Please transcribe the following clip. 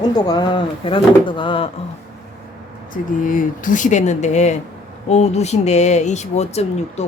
온도가, 베란다 온도가 저기 2시 됐는데, 오후 2시인데 25.6도.